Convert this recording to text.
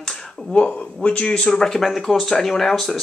What would you sort of recommend the course to anyone else that's